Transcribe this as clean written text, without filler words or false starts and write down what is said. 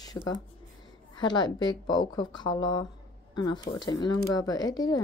Sugar. Had like big bulk of colour and I thought it'd take me longer, but it didn't.